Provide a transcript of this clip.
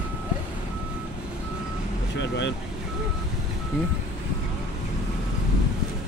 That's right, Ryan.